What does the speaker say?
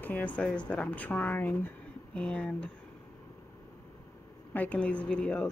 I can say is that I'm trying and making these videos.